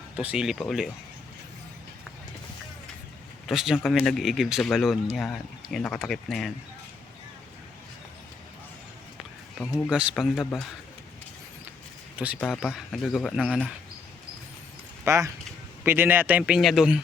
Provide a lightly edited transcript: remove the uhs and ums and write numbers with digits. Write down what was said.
Ito sili pa uli oh. Tapos diyan kami nag-iigib sa balon. Yan. Yung nakatakip na yan. Panghugas, panglaba. Ito si Papa, nagagawa ng ano. Pa, pwede na yata yung pinya dun.